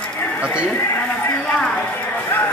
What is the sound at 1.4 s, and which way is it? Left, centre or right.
Speech, left.